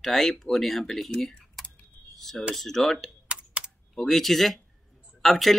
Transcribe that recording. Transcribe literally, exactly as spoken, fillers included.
Type और यहाँ पे लिखेंगे सर्विस डॉट, हो गई चीज़ें। अब चलिए।